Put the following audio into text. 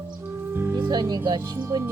희선이가 신부님.